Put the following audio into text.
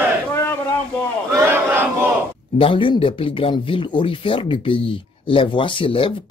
Dans l'une des plus grandes villes aurifères du pays, les voix s'élèvent.